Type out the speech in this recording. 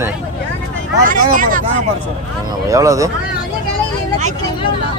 தேங்காய் பாறை சார். எவ்வளோ அது?